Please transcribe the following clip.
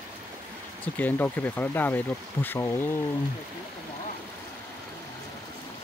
Txoj kev nrau kiag pem qhov daj daj pem rau puag saud.